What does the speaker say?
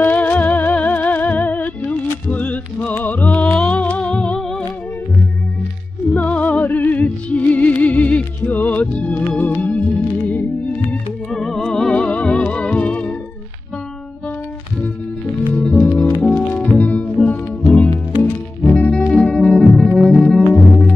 등불처럼 나를 지켜줍니다.